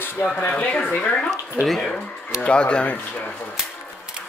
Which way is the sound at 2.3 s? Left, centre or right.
Centre.